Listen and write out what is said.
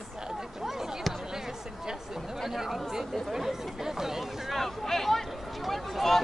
Got a different I just suggested no one really did.